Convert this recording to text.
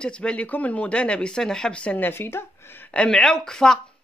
تتبان لكم المدانه بسنة حبس النافذة مع وقفه.